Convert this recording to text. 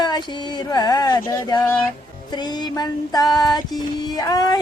आशीर्वाद द्या. श्रीमंताची आहे.